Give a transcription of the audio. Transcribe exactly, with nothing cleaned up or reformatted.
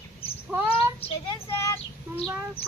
Four. Present, sir. Number.